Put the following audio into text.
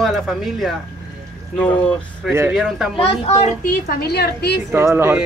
Toda la familia nos recibieron tan bonito. Los Ortiz, familia Ortiz. Todos los